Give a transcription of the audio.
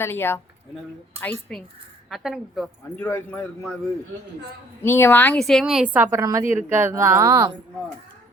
இல்லையா? என்னது? ஐஸ்கிரீம் அத்தனை கூப்பிட்டு. 5 ரூபாய்க்கு மாதிரி இருக்குமா இது? நீங்க வாங்கி சேமியா ஐஸ் சாப்பிட்ற மாதிரி இருக்காதுதான். இருக்குமா?